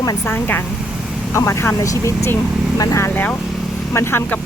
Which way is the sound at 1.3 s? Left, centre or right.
Left.